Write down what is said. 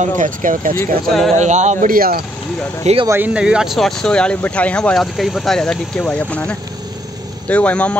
खींच के, खींच के। चलो भाई, हाँ, बढ़िया। ठीक है भाई, इनने भी 800 800 वाले बैठाए हैं भाई, आज कई बता रहा था डीके भाई अपना ना। तो ये भाई मामा।